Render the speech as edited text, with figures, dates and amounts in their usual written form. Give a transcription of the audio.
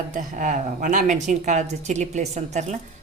ಒಣ ಮೆಣಸಿನ್ಕಾಳದ್ದು chilli place ಅಂತಾರಲ್ಲ.